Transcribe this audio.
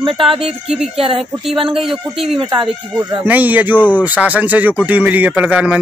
मिटावे की भी कह रहे हैं, कुटी बन गई जो कुटी भी मिटावे की बोल रहा है। नहीं, ये जो शासन से जो कुटी मिली है प्रधानमंत्री।